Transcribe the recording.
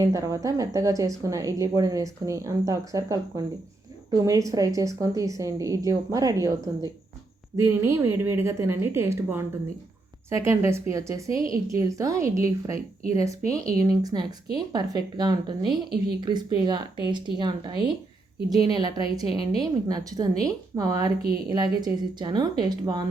అయిన తర్వాత మెత్తగా చేసుకున్న ఇడ్లీ పొడిని వేసుకుని అంతా ఒకసారి కలుపుకోండి. 2 మినిట్స్ ఫ్రై చేసుకొని తీసేయండి. ఇడ్లీ ఉప్మా రెడీ అవుతుంది. దీనిని వేడివేడిగా తినండి, టేస్ట్ బాగుంటుంది. సెకండ్ రెసిపీ వచ్చేసి ఇడ్లీలతో ఇడ్లీ ఫ్రై. ఈ రెసిపీ ఈవినింగ్ స్నాక్స్కి పర్ఫెక్ట్గా ఉంటుంది. ఇవి క్రిస్పీగా టేస్టీగా ఉంటాయి. ఇడ్లీని ఇలా ట్రై చేయండి, మీకు నచ్చుతుంది. మా వారికి ఇలాగే చేసి ఇచ్చాను, టేస్ట్ బాగుంది.